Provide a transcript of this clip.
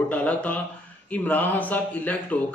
डाला था। इमरान खान साहब इलेक्ट।